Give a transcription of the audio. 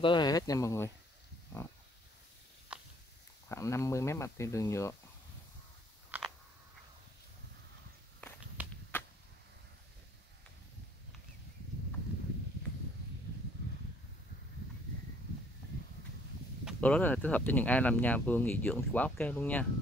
Tới đây hết nha mọi người. Đó. Khoảng 50 m mặt tiền đường nhựa. Lô đó là thích hợp cho những ai làm nhà vườn nghỉ dưỡng thì quá ok luôn nha.